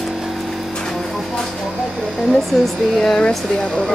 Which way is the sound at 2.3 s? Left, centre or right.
Centre.